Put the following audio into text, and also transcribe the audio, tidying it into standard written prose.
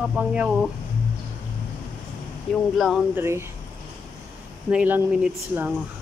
Kapangyaw, oh. Yung laundry na ilang minutes lang. Oh.